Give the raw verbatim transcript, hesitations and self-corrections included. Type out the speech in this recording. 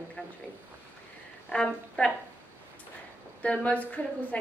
The country. Um, but the most critical thing